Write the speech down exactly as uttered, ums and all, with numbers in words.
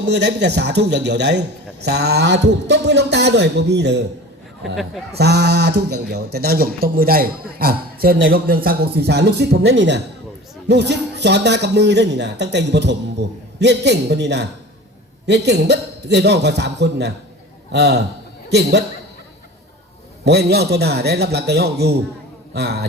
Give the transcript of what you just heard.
มือได้มีแต่สาธุอย่างเดียวได้ สาธุตบมือหลวงตาหน่อยบ่มีเลย อ่าสาธุอย่างเดียว แต่นายกตบมือได้อ่ะเชิญนายกเรืองศักดิ์วงศ์ศรีชาลูกศิษย์ผมนั่นนี่นะ ลูกศิษย์สอนมากับมือได้นี่นะตั้งแต่อยู่ประถมบุเรียนเก่งคนนี้นะ เรียนเก่งเบิดเรียนน้องเขาสามคนนะเออเก่งเบิด โมเอ็นย่องตัวหน้าได้รับหลักก็ย่องอยู่อ่า